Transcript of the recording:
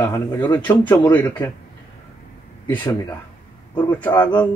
하는 거, 이런 정점으로 이렇게 있습니다. 그리고 작은